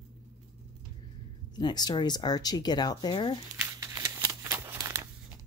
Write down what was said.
The next story is Archie, Get Out There.